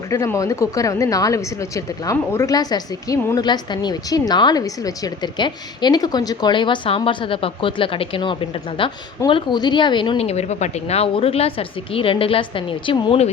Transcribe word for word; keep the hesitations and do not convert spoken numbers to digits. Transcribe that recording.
நம்ம வந்து குக்கரை வந்து நாலு விசில் வச்சு எடுத்துக்கலாம். ஒரு கிளாஸ் அரிசிக்கு மூணு கிளாஸ் தண்ணி வச்சு நாலு விசில் வச்சு எடுத்திருக்கேன். எனக்கு கொஞ்சம் குறைவாக சாம்பார் சாத பக்குவத்தில் கிடைக்கணும் அப்படின்றதுனால தான். உங்களுக்கு உதிரியாக வேணும்னு நீங்கள் விருப்பப்பட்டீங்கன்னா ஒரு கிளாஸ் அரிசிக்கு ரெண்டு கிளாஸ் தண்ணி வச்சு மூணு.